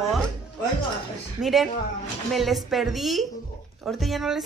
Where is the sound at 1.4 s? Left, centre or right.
Centre.